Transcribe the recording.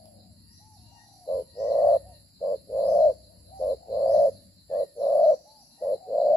(no speech)